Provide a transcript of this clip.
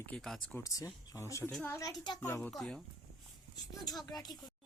কে কাজ করছে সংসারে ঝগড়াটিটা কম কর। যাবতীয়। শুধু ঝগড়াটি।